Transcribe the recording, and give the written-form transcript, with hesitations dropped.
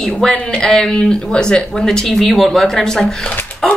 When, what is it? When the TV won't work and I'm just like, oh.